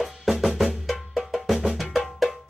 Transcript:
(no speech)